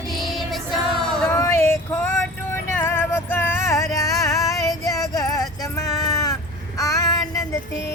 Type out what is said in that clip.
દિવસો. તોય ખોટું નવ કરાય જગતમાં, આનંદથી.